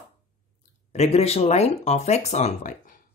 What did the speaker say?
Regression line of x on y.